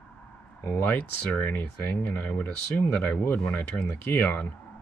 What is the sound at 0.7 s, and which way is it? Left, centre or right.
Speech, left.